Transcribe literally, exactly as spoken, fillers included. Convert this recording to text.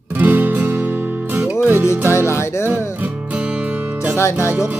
โอ้ย ดีใจหลายเด้อ จะได้นายก